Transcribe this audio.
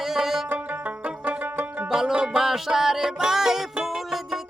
ভালোবাসার বাই ফুল।